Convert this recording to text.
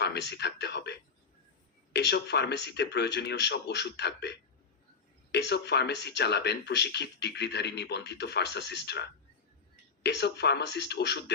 Pharmacy থাকতে হবে। এসব ফার্মেসিতে প্রয়োজনীয় সব ওষুধ থাকবে। এসব ফার্মেসি চালাবেন প্রশিক্ষিত ডিগ্রিধারী নিবন্ধিত ফার্মাসিস্টরা। এসব ফার্মাসিস্ট ওষুধ।